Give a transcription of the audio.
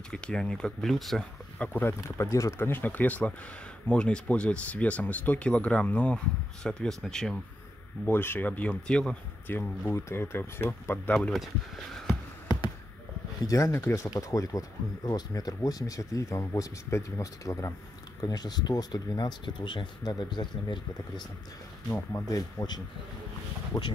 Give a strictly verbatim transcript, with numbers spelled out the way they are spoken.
Какие они как блюдца, аккуратненько поддерживают. Конечно, кресло можно использовать с весом и сто килограмм, но, соответственно, чем больше объем тела, тем будет это все поддавливать. Идеально кресло подходит, вот рост метр восемьдесят и там восемьдесят пять-девяносто килограмм. Конечно, сто — сто двенадцать это уже надо обязательно мерить это кресло. Но модель очень, очень.